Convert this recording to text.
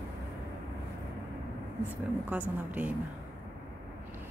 Здесь указано время.